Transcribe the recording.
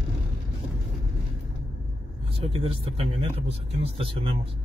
Se va a quedar esta camioneta, pues aquí nos estacionamos.